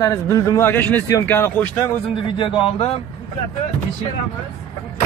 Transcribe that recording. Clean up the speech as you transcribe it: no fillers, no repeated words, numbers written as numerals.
Bildim aka, shuni syomkani qo'shdim, o'zimni videoga oldim. Hujjati beramiz.